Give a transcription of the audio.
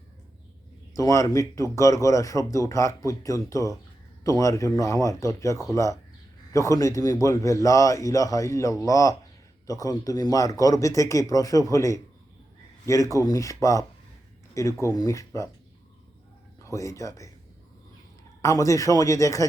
তোমার মৃত্যু গড়গড়া শব্দ ওঠা আগ পর্যন্ত তোমার জন্য আমার দরজা খোলা। যখনই তুমি বলবে লা ইলাহা ইল্লাল্লাহ, তখন তুমি মার গর্ভে থেকে প্রসব হলে যেরকম নিষ্পাপ, এরকম নিষ্পাপ হয়ে যাবে। আমাদের সমাজে দেখা